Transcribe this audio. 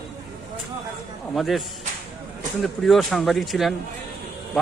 আমাদের অত্যন্ত প্রিয় সাংবাদিক ছিলেন।